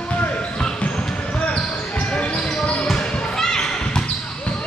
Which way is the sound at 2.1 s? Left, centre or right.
Left.